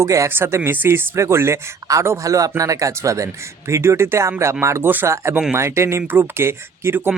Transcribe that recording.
একসাথে মিশিয়ে স্প্রে করলে আরও ভালো আপনারা কাজ পাবেন। ভিডিওটিতে আমরা মার্গোসা এবং মাইটেন ইমপ্রুভকে কীরকম।